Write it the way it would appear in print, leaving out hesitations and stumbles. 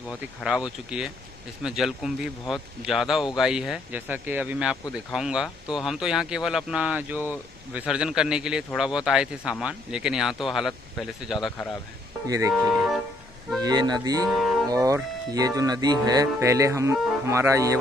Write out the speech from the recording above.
बहुत ही ख़राब हो चुकी है। इसमें जलकुंभी बहुत ज़्यादा उगाई है, जैसा कि अभी मैं आपको दिखाऊंगा। तो हम तो यहाँ केवल अपना जो विसर्जन करने के लिए थोड़ा बहुत आए थे सामान, लेकिन यहाँ तो हालत पहले से ज़्यादा ख़राब है। ये देखिए ये नदी, और ये जो नदी है पहले हमारा ये